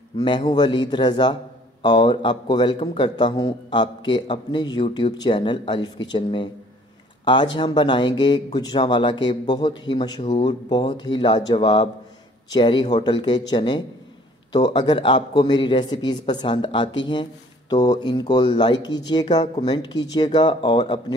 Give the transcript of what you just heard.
मैं हूं वलीद रज़ा और आपको welcome करता हूं आपके अपने यूट्यूब चैनल अलिफ किचन में। आज हम बनाएंगे गुजरांवाला के बहुत ही मशहूर, बहुत ही लाजवाब चेरी होटल के चने। तो अगर आपको मेरी रेसिपीज़ पसंद आती हैं तो इनको लाइक कीजिएगा, कमेंट कीजिएगा और अपने।